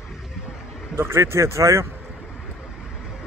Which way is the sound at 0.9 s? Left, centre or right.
Right.